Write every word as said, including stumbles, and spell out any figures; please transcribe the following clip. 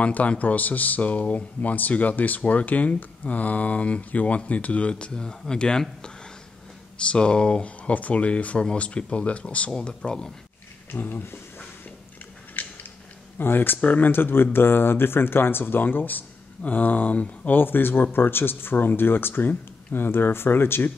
One-time process, so once you got this working, um, you won't need to do it uh, again. So hopefully for most people that will solve the problem. Uh, I experimented with the different kinds of dongles. Um, all of these were purchased from DealExtreme. Uh, they're fairly cheap.